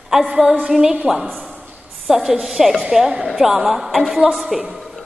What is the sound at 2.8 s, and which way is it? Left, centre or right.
A woman's voice, centre.